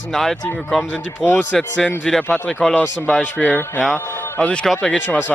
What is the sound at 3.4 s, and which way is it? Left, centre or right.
Speech, left.